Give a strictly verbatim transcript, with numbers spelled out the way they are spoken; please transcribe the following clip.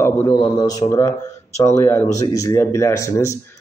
Abunə olandan sonra canlı yayımızı izləyə bilərsiniz.